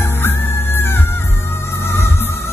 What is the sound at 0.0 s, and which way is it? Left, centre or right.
Music, left.